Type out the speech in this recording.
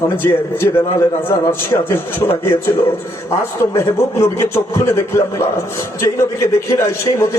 আমি যে যে বেলালের আজান আরশে আজিম শোনা গিয়েছিল, আজ তো মেহবুব নবীকে চোখ খুলে দেখলাম না। যেই নবীকে দেখি নাই সেই মতি।